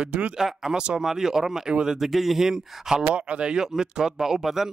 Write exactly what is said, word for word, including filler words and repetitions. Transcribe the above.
Xuduud ah ama Soomaaliya Oroma ay wada degan yihiin ha loo codeeyo, midkood baa u badan.